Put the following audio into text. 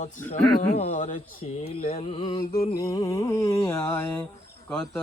বৎসর ছিলেন দুনিয়ায়, কত।